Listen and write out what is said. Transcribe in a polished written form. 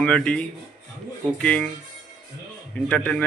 Comedy, cooking, entertainment.